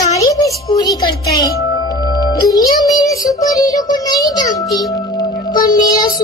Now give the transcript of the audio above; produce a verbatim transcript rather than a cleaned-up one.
सारी विश पूरी करता है। दुनिया मेरे सुपर हीरो को नहीं जानती, पर मेरा।